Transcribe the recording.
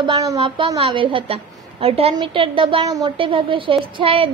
દબાણો માપવામાં આવેલ હતા. 18 મીટર દબાણો મોટેભાગે સ્વેચ્છાએ.